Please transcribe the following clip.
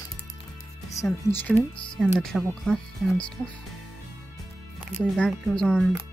Some instruments and the treble clef and stuff. I believe that goes on